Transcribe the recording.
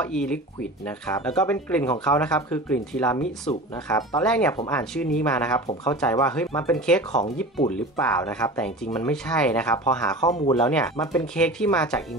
E-liquid นะครับแล้วก็เป็นกลิ่นของเขานะครับคือกลิ่นทีรามิสุนะครับตอนแรกเนี่ยผมอ่านชื่อนี้มานะครับผมเข้าใจว่าเฮ้ยมันเป็นเค้กของญี่ปุ่นหรือเปล่านะครับแต่จริงๆมันไม่ใช่นะครับพอหาข้อมูลแล้วเนี่ยมันเป็นเค้กที่มาจากอิน